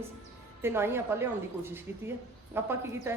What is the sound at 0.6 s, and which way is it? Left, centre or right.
A woman's voice, centre.